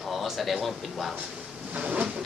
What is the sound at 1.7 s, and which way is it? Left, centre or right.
Bee, right.